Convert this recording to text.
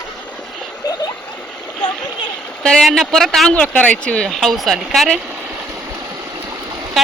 तर यांना परत आंघोळ करायची हौस आली का रे?